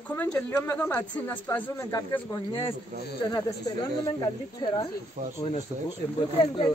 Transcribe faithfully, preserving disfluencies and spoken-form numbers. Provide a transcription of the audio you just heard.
Έχουμε και λίγο με το ματσί να σπάζουμε κάποιες γωνιές και να τις τελειώνουμε καλύτερα. Όχι, να σου πω,